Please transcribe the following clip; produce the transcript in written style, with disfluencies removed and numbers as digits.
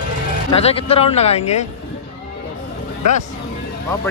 चाचा कितने राउंड लगाएंगे? 10। बहुत।